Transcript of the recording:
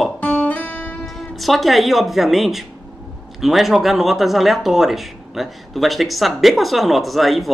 Só que aí, obviamente, não é jogar notas aleatórias, né? Tu vais ter que saber quais são as notas. Aí